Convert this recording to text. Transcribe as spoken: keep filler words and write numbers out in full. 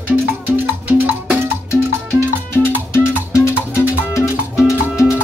(no speech)